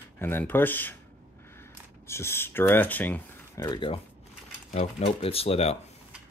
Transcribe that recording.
And then push. It's just stretching. There we go. Oh, nope, it slid out.